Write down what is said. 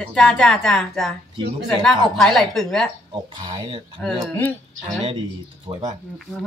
จ้าจ้าจ้าจ้า ทีมลูก แต่หน้าอกผายไหลผึ่งแล้ว อกผายเนี่ยทางเนี้ยทางเนี้ยดีสวยป่ะ